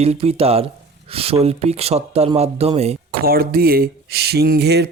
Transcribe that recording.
শিল্পী তার শৈল্পিক সত্তার মাধ্যমে খড় দিয়ে সিংহের।